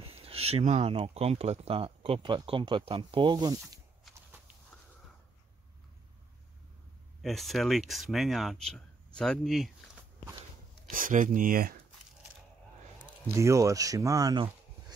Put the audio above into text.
Shimano kompletan pogon. SLX menjač zadnji, srednji je Dior Shimano.